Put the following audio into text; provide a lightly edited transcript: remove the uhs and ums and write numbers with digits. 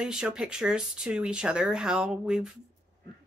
Show pictures to each other how we've